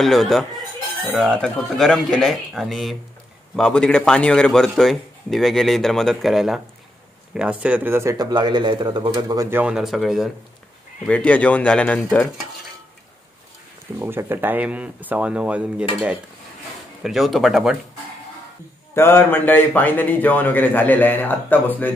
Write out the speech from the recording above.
होतं, तर आता फक्त गरम केलंय आणि बाबू तिकडे पाणी वगैरे भरतोय, दिवे गेले तर मदत करायला. इकडे हास्य जत्रेचा सेटअप लागलेला आहे, तर आता बघत बघत जेवणार सगळेजण. भेटूया जेवण झाल्यानंतर. तुम्ही बघू शकता टाइम 9:15 वाजून गेलेले आहेत, तर जेवतो पटापट. तर मंडळी फायनली जेवण वगैरे झालेलं आहे आणि आत्ता बसलोय.